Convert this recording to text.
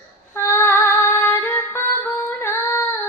আর পাবো না।